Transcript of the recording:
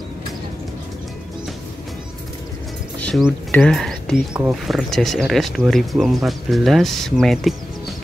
Sudah di cover Jazz RS 2014 Matic.